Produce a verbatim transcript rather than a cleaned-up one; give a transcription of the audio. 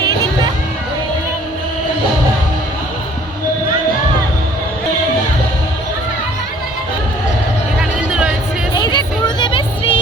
এখানে কিন্তু রয়েছে এই যে গুরুদেবের শ্রী।